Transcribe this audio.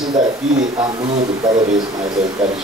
Daqui amando cada vez mais a Eucaristia.